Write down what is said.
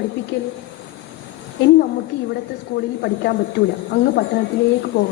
പഠിപ്പിക്കൽ? ഇനി നമ്മക്ക് ഇവിടത്തെ സ്കൂളിൽ പഠിക്കാൻ പറ്റൂല. അങ്ങ് പട്ടണത്തിലേക്ക് പോകണം.